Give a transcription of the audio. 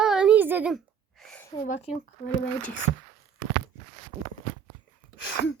Onu izledim. Şöyle bakayım, kamera beni çeksin.